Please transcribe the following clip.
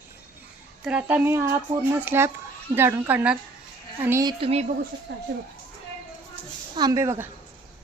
तर आता मी हा पूर्ण स्लॅब झाडून काढणार आणि तुम्ही बघू शकता, हे बघा, आंबे बघा.